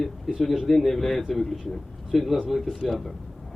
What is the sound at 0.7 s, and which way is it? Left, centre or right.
Speech, centre.